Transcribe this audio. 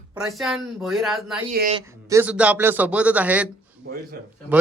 प्रशांत भोईर आज नाहीये, ते सुद्धा आपल्या सोबतच आहेत.